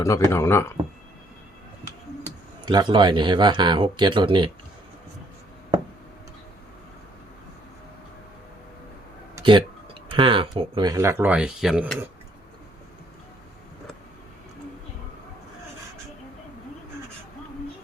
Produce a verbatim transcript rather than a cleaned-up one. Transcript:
เนาะพี่น้องเนาะ หลักร้อยนี่ให้ว่าหาหกเจ็ดรถนี่ เจ็ดห้าหกเลยหลักร้อยเขียน